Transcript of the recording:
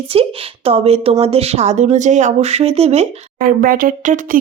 তবে তোমাদের স্বাদ অনুযায়ী অবশ্যই দেবে। আর ব্যাটারটার।